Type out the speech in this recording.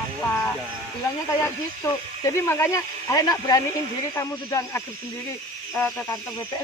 Apa? Bilangnya kayak gitu. Jadi makanya ayo nak beraniin diri, kamu sudah ngadep sendiri ke kantor BPS.